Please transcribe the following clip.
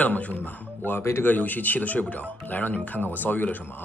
了吗，兄弟们？我被这个游戏气得睡不着，来让你们看看我遭遇了什么啊！